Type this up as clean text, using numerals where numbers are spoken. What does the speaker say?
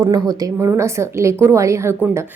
पूर्ण होते. म्हणून असं लेकूरवाळी हळकुंड.